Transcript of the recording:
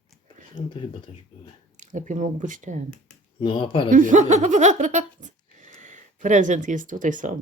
Prezenty chyba też były. Lepiej mógł być ten. No aparat, ja wiem. Aparat. Prezent jest tutaj, są.